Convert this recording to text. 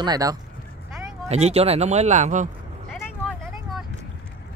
Này đâu? Hình như chỗ này nó mới làm phải không? Lại đây ngồi, lại đây ngồi.